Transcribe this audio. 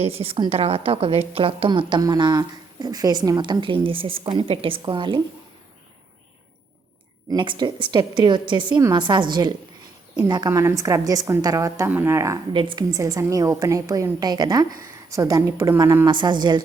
చేసేసుకున్న తర్వాత ఒక వెట్ క్లాత్తో మొత్తం మన ఫేస్ని మొత్తం క్లీన్ చేసేసుకొని పెట్టేసుకోవాలి. నెక్స్ట్ స్టెప్ 3 వచ్చేసి మసాజ్ జెల్. ఇందాక మనం స్క్రబ్ చేసుకున్న తర్వాత మన dead skin cells అన్నీ ఓపెన్ అయిపోయి ఉంటాయి కదా, సో దాన్ని ఇప్పుడు మనం మసాజ్ జెల్.